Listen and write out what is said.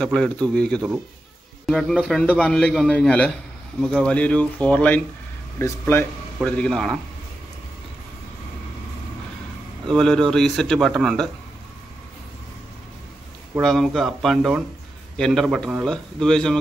Supply എടുത്ത് ഉപയോഗിക്കത്തുള്ളൂ. ജനറേറ്ററിന്റെ front പാനലിലേക്ക് വന്നു കഴിഞ്ഞാൽ നമുക്ക് വലിയൊരു 4 ലൈൻ ഡിസ്പ്ലേ കൊടുത്തിരിക്കുന്നത് കാണാം. അതുപോലെ ഒരു റീസെറ്റ് ബട്ടണുണ്ട്. കൂടാതെ നമുക്ക് up and down, enter ബട്ടണുകൾ ഇതുപയോഗിച്ച്.